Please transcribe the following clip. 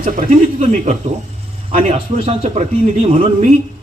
प्रतिनिधित्व मी करतो आणि अस्पृश्यांचे प्रतिनिधी म्हणून मी.